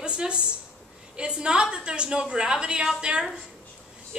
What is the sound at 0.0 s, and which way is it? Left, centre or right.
A woman's voice, centre.